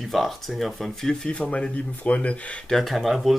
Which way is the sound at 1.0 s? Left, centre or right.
Centre.